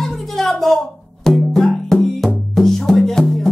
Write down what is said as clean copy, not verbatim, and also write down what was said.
もう一回。